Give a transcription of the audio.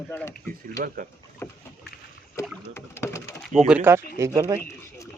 Silver cup. বগের কার ইকবাল ভাই?